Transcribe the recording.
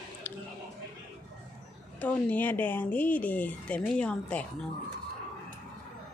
ต้นนี้แดงดีดีแต่ไม่ยอมแตกหน่อ